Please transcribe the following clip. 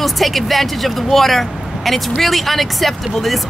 Take advantage of the water, and it's really unacceptable that this